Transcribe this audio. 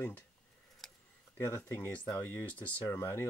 The other thing is they were used as ceremonial.